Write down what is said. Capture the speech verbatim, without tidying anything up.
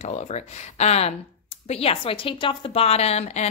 All over it. Um, but yeah, so I taped off the bottom and